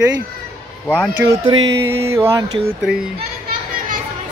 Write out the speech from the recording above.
1 2 3 1 2 3.